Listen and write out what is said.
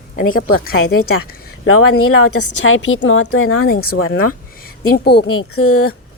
อันนี้ก็เปลือกไข่ด้วยจ้ะแล้ววันนี้เราจะใช้peat moss ด้วยเนาะหนึ่งส่วนเนาะดินปลูกนี่คือ